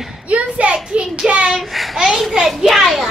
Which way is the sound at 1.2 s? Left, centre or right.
Centre.